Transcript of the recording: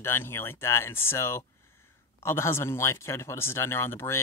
Done here like that, and so all the husband and wife character photos is done there on the bridge.